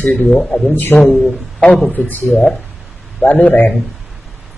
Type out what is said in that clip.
Video I will show you how to fix your Valorant.